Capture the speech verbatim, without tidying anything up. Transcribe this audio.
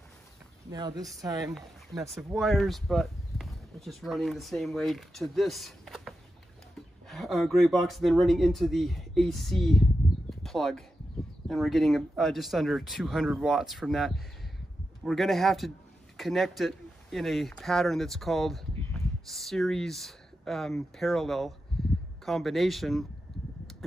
Now this time, mess of wires, but it's just running the same way to this uh, gray box, and then running into the A C plug. And we're getting uh, just under two hundred watts from that. We're gonna have to connect it in a pattern that's called series um, parallel combination.